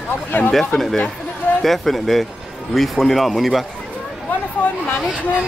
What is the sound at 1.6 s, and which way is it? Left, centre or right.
Speech, centre.